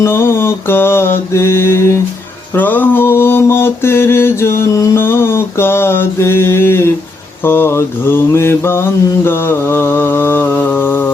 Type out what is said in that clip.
কাঁদে, রহমতের জন্য কাঁদে অধমে বান্দা।